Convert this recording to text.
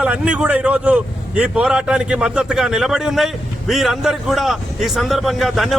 అన్ని కూడా ఈరోజు ఈ పోరాటానికి మద్దతుగా నిలబడి ఉన్నాయి. వీరందరికీ కూడా ఈ సందర్భంగా ధన్యవాదాలు.